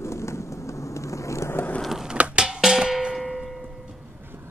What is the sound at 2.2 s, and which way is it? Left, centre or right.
Music, centre.